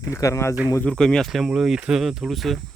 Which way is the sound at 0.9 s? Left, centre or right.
Centre.